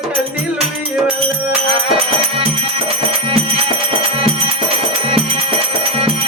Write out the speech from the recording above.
కన్నీళ్ళు నీ వల్ల.